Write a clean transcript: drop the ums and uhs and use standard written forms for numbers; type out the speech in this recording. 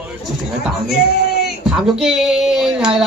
直情係彈嘅。譚玉瑛係啦。